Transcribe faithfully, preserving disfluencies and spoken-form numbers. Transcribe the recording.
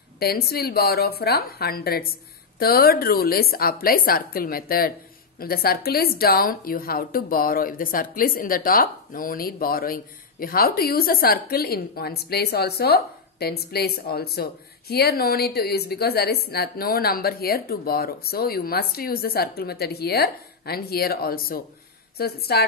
Tens will borrow from hundreds. Third rule is apply circle method. If the circle is down, you have to borrow. If the circle is in the top, no need borrowing. You have to use a circle in ones place also, tens place also. Here no need to use because there is not, no number here to borrow. So you must use the circle method here and here also. So start.